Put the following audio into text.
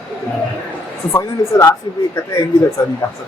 So finally sir, RCB ಕತೆ ಹೆಂಗಿದೆ sir ಈಗ?